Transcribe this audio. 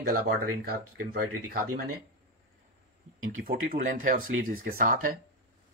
गला बॉर्डर इनका एम्ब्रॉयडरी दिखा दी मैंने। इनकी 42 लेंथ है और स्लीव्स इसके साथ है।